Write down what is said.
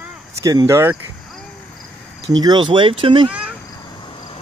It's getting dark. Can you girls wave to me?